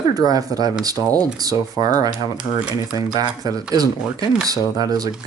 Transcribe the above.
Other drive that I've installed so far, I haven't heard anything back that it isn't working, so that is a